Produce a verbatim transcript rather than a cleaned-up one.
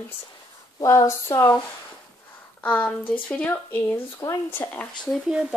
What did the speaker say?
Well, so, um, this video is going to actually be about